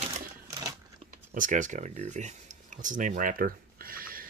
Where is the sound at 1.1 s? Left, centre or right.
Right.